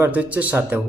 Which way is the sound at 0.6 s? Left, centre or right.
Right.